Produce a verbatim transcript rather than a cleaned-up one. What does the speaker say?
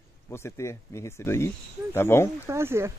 Você ter me recebido aí, tá bom? É um prazer.